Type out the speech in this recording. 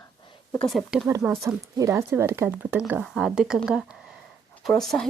ఇక సెప్టెంబర్ మాసం ఈ రాశి వారికి అద్భుతంగా ఆర్థికంగా ప్రోత్సాహ.